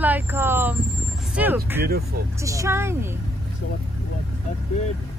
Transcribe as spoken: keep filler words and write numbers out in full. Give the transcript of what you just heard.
Like um, silk. It's beautiful. It's shiny. So what, what that bird?